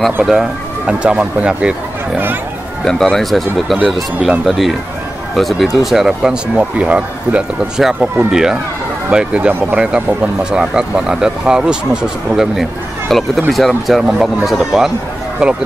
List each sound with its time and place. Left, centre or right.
0.2 s speech: centre
2.8 s speech: centre
7.7 s speech: centre
9.5 s speech: right
9.8 s speech: centre
13.1 s speech: centre